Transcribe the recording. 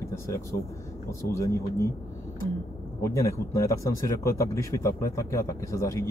Se, jak jsou odsouzeníhodní. Hodně nechutné, tak jsem si řekl, tak když vy takhle, tak já taky se zařídím.